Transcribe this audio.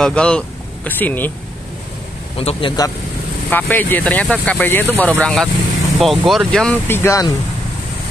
Gagal kesini untuk nyegat KPJ. Ternyata KPJ itu baru berangkat Bogor jam 3-an.